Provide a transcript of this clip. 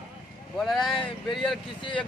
बोल रहे हैं बैरियर किसी एक।